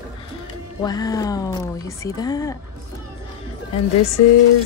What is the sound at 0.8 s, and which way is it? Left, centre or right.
Speech, centre.